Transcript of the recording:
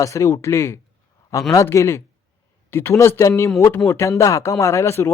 सासरे उठले, अंगणात गेले. तिथूनच त्यांनी मोठमोठ्यांदा हाका मारायला सुरुवात.